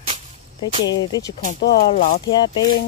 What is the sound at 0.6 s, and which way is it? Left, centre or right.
Speech, centre.